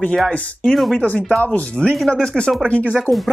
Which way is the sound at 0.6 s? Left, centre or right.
Centre.